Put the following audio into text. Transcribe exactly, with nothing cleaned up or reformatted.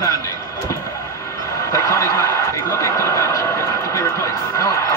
Handy. Takes on his man. He's looking to the bench. He'll have to be replaced. No.